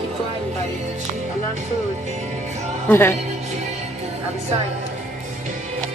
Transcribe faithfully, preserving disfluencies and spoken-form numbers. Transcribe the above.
Keep riding, buddy. I'm not food. Out of sight.